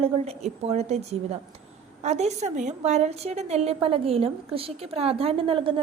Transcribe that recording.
ആളുകളുടെ ഇപ്പോഴത്തെ ജീവിതം. അതേസമയം വരൾച്ചയുടെ നെല്ലിപ്പലകയിലും കൃഷിക്ക് പ്രാധാന്യം നൽകുന്ന.